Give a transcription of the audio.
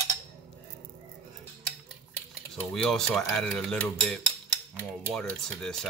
So we also added a little bit more water to this.